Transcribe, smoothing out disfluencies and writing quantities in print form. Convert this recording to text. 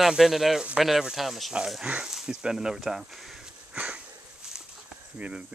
I'm bending over time machine. All right. He's bending over time.